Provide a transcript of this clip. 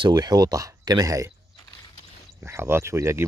نسوي حوطة كما هاي. لحظات شوية أجيب.